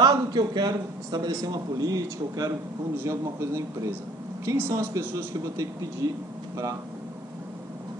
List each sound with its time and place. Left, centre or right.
0.0 s a man's voice: right
3.0 s a man's voice: right